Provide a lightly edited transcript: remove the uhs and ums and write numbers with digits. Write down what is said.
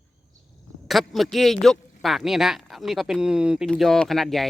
ครับเมื่อกี้ยกปากนี่นะฮะนี่ก็เป็นยอขนาดใหญ่